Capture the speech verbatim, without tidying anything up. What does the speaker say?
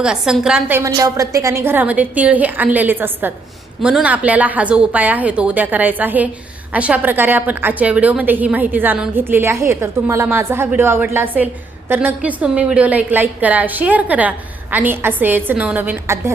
बघा, संक्रांत आहे म्हणल्यावर प्रत्येकाने घरामध्ये तीळ हे आणलेलेच असतात, म्हणून आपल्याला हा जो उपाय आहे तो उद्या करायचा आहे. अशा प्रकारे आपण आजच्या व्हिडिओमध्ये ही माहिती जाणून घेतलेली आहे. तर तुम्हाला माझा हा व्हिडिओ आवडला असेल तर नक्कीच तुम्ही व्हिडिओला एक लाईक करा, शेअर करा आणि असेच नवनवीन अध्यात्मिक.